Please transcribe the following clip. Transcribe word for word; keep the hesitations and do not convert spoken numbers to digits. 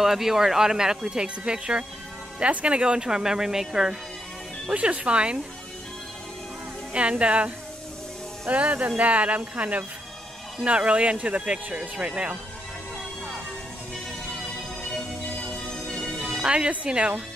Of you, or it automatically takes a picture. That's gonna go into our memory maker, which is fine. And, uh, but other than that, I'm kind of not really into the pictures right now. I'm just, you know,